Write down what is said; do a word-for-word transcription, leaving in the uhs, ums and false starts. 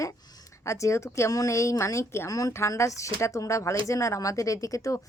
আর যেহেতু কেমন এই মানে কেমন ঠান্ডা সেটা তোমরা ভালোই জানো। আর আমাদের এদিকে তো।